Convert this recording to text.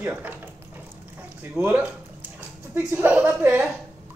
Aqui, ó. Segura. Você tem que segurar pra dar pé.